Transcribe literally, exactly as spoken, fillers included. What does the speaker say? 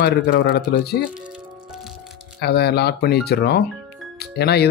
மாதிரி இருக்கிற ஒரு இடத்துல வச்சு அதை லாக் பண்ணி வச்சிடுறோம். ஏன்னா இது.